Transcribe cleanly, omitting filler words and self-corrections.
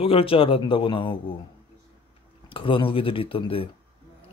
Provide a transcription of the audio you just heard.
또 결제하란다고 나오고 그런 후기들이 있던데.